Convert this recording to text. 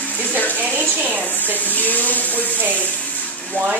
Is there any chance that you would take one?